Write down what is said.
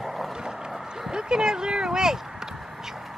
Who can I lure away?